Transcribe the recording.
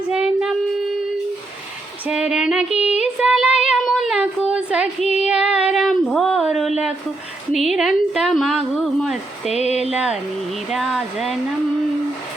చరణకీసలయములకు సఖియరంభోరులకు నిరంతమగు మత్తేల నీరాజనం.